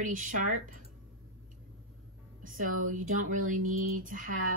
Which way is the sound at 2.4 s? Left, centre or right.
Right.